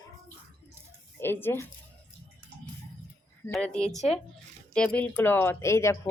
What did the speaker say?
এই যে দিয়েছে টেবিল ক্লথ, এই দেখো।